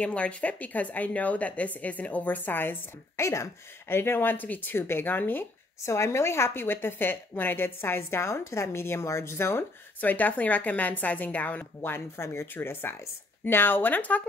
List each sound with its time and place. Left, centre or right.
0.0 s speech: centre
5.8 s a woman's voice: left